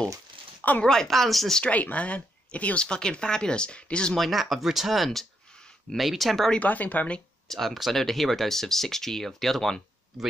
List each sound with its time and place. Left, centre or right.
0.6 s a sound: left
0.8 s speech: centre
1.6 s speech: left
4.1 s speech: centre
6.6 s speech: left
7.4 s speech: centre